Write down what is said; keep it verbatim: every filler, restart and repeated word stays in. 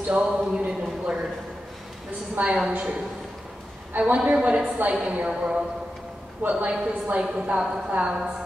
Dull, muted, and blurred. This is my own truth. I wonder what it's like in your world, what life is like without the clouds.